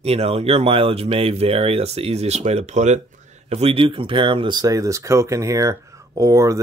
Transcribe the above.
You know, your mileage may vary. That's the easiest way to put it. If we do compare them to, say, this Koken here or